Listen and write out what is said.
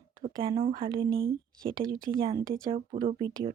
তো কেন ভালো নেই সেটা যদি জানতে চাও পুরো ভিডিও।